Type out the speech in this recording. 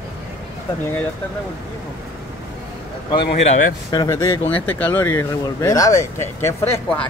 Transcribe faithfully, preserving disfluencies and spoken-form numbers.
También allá está el revoltijo. Podemos ir a ver. Pero fíjate que con este calor y el revolver. Mira, ve, qué, qué fresco.